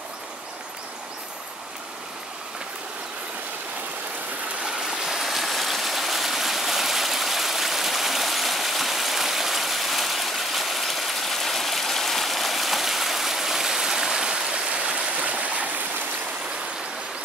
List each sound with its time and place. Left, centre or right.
4.6 s stream: centre; by 15.7 s right